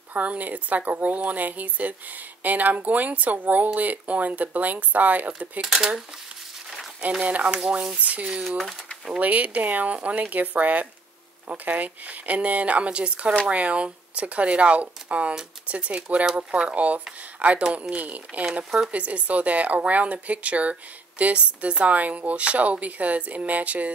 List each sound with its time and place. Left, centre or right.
0.1 s speech: right
5.6 s speech: centre
7.0 s speech: right
8.5 s speech: centre
9.2 s speech: right